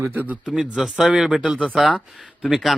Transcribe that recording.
तुम्ही जसा वेळ भेटेल तसा तुम्ही कांदा.